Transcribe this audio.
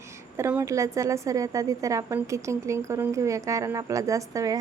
तर म्हटलं चला सर्वात आधी तर आपण किचन क्लीन करून घेऊया, कारण आपला जास्त वेळ.